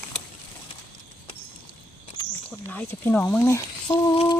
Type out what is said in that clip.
คนหลายจ้ะพี่น้องมึงเนี่ยโอ้